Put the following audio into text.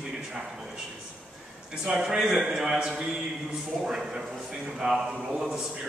Intractable issues. And so I pray that, as we move forward, that we'll think about the role of the Spirit.